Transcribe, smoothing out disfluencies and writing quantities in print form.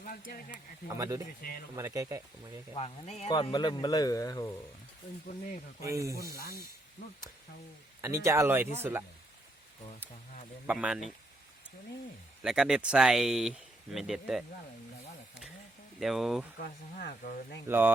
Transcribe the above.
เอามาดูดิ เอามาใกล้ๆ เอามาใกล้ๆ ก้อนเบ้อเริ่มเบ้อเร่อ โอ้โห นี่ อันนี้จะอร่อยที่สุดละ ประมาณนี้ แล้วก็เด็ดใส่ ไม่เด็ดด้วย เดี๋ยวรอ